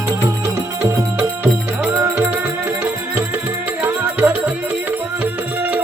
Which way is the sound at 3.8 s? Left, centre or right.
Right.